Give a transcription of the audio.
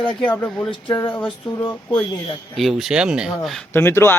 રાખીએ આપણે, પોલિસ્ટર વસ્તુનો કોઈ નહીં રાખતા. એવું છે એમ ને? હા. તો મિત્રો.